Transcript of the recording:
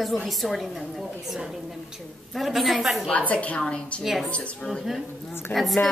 We'll be sorting them. We'll be sorting them too. That'll be nice. Lots of counting too, Yes. which is really good. That's good.